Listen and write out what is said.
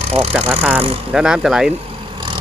ออกจากอาคารแล้วน้ำจะไหล